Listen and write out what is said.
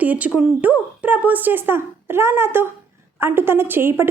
తీర్చుకుంటూ propose చేస్తా, రా నాతో అంటూ తన చేయి.